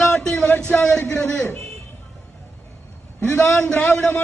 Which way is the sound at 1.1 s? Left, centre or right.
Left.